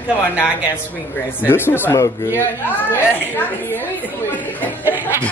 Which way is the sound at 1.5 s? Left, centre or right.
Left.